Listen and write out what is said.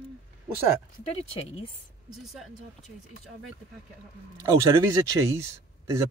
What's that? It's a bit of cheese. It's a certain type of cheese. I read the packet, I don't remember now. Oh, so there is a cheese. There's a